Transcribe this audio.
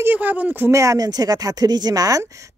화분 구매하면 제가 다 드리지만.